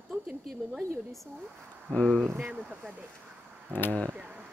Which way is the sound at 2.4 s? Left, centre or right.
Right.